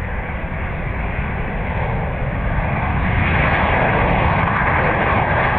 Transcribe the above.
(no speech)